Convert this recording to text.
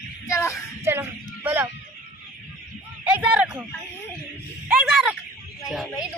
चलो चलो, बोलो, एक बार रखो, एक बार रखो। नहीं भाई।